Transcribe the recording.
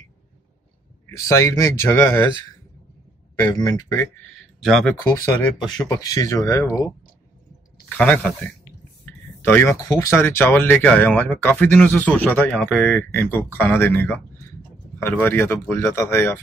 Side में एक जगह है पेवमेंट पे जहाँ पे खूब सारे पशु पक्षी जो है वो खाना खाते हैं। तो अभी मैं खूब सारे चावल लेके आया हूँ। आज मैं काफ़ी दिनों से सोच रहा था यहाँ पे इनको खाना देने का, हर बार या तो भूल जाता था या।